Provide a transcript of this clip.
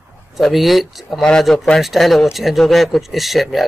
तो अभी ये हमारा जो पॉइंट स्टाइल है वो चेंज हो गया, कुछ इस शेप में आ।